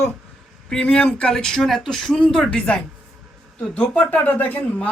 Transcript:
Premium collection, এত সুন্দর design. তো দোপাট্টাটা দেখেন।